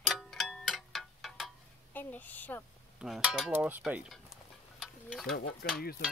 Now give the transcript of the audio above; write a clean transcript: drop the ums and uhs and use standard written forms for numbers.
And a shovel. A shovel or a spade. Yeah. So what we're going to use the